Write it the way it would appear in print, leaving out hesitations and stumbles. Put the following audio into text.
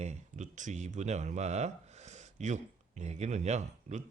루트 2분의 얼마? 6. 얘기는요.